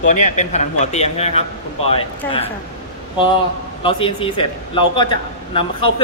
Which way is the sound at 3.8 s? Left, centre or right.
Centre.